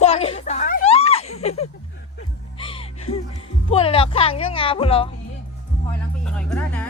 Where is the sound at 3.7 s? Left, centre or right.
Centre.